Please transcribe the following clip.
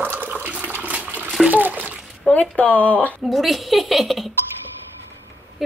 망했다. 물이.